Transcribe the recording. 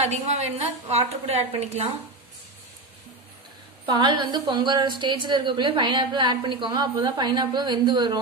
அதிகமாக வேணும்னா வாட்டர் கூட ஆட் பண்ணிக்கலாம். பால் வந்து பொங்குற ஸ்டேஜில் இருக்கக்குள்ளே பைனாப்பிள் ஆட் பண்ணிக்கோங்க. அப்போதான் பைனாப்பிளும் வெந்து வரும்.